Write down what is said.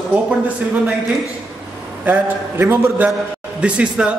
Open the silver nitrate and remember that this is the